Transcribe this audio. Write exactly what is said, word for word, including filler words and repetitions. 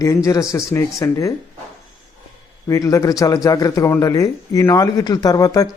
Dangerous snakes అండి. వీటి దగ్గర చాలా జాగ్రత్తగా ఉండాలి. ఈ నాలుగిట్ల తర్వాత.